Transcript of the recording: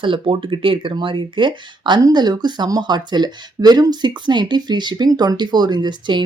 போட்டுக்கிட்டே இருக்கிற மாதிரி இருக்குது. அந்த அளவுக்கு செம்ம ஹாட் சேல். வெறும் 690 free shipping, 24 inches chain.